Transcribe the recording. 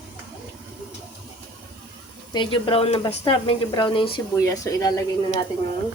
Medyo brown na basta, medyo brown na yung sibuyas. So, ilalagay na natin yung